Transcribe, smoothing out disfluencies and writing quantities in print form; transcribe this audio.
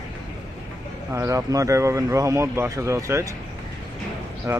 আর রাত 9টায় পাবেন রহমত বা আসা যাওয়া চাইট। রাত।